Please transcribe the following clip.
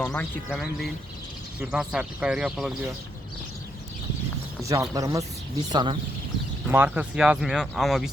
Ondan kilitlemeli değil. Şuradan sertlik ayarı yapılabiliyor. Jantlarımız Bisa'nın. Markası yazmıyor ama.